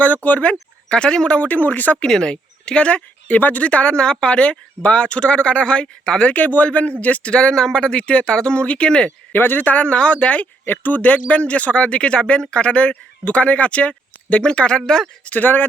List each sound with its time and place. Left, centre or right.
0.0 s speech: left
1.5 s speech: left
2.0 s speech: centre
6.3 s speech: left
9.3 s speech: left; by 15.1 s centre
15.2 s speech: left